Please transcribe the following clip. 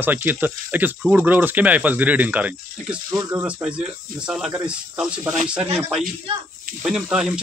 آسان کینٛہہ، تہٕ أکِس فرٛوٗٹ گرٛوورَس کَمہِ آیہِ پَزِ گرٛیڈِنٛگ کَرٕنۍ؟ أکِس فرٛوٗٹ گرٛوورَس پَزِ، مِثال اگر أسۍ تَلہٕ چھِ بَنان، یہِ چھِ سارنٕے پَیی، بٔنِم تاہ یِم چھِ۔